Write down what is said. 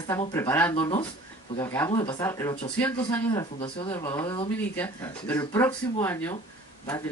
Estamos preparándonos, porque acabamos de pasar el 800 años de la fundación del Rodador de Dominica, pero el próximo año va a tener